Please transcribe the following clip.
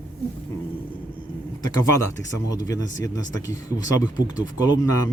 Taka wada tych samochodów, jeden z takich słabych punktów. Kolumna.